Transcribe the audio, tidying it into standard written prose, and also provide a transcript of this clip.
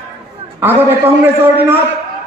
আগতে কংগ্ৰেছৰ দিনত।